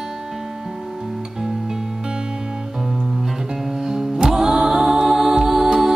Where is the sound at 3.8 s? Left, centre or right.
Centre.